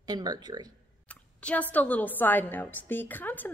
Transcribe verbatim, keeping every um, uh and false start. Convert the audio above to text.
and Mercury. Just a little side note, the continental